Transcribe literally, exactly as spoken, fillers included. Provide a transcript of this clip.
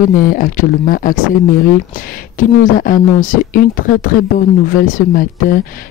Actuellement Axel Merryl qui nous a annoncé une très très bonne nouvelle ce matin.